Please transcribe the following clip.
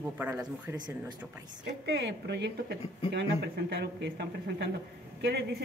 Para las mujeres en nuestro país. Este proyecto que van a presentar o que están presentando, ¿qué les dice?